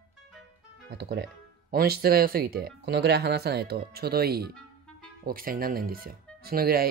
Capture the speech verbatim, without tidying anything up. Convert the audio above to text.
あとこれ、音質が良すぎて、このぐらい離さないとちょうどいい大きさになんないんですよ。そのぐらい。